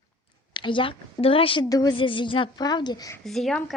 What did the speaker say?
Як, до речі, друзі, насправді зйомка.